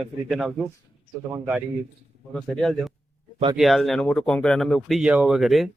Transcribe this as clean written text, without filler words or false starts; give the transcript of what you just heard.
Free થઈને આવશું તો તમારી ગાડી બરોબર કરી આલજો. બાકી હાલ નાનું મોટું કામ કર્યા અમે ઉપડી ગયા હવે ઘરે.